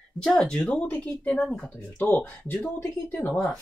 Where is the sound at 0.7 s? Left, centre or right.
Centre.